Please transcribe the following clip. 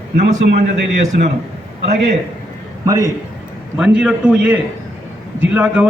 నమస్సుమాంజలు తెలియజేస్తున్నాను. అలాగే మరి 102A జిల్లా.